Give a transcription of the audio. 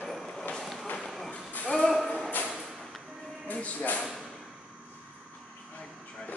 Let me see that one. I can try.